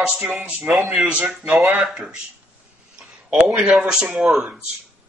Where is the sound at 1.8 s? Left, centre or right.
Centre.